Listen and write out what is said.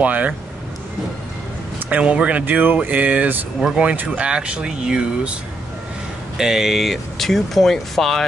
Wire. And what we're going to do is we're going to actually use a 2.5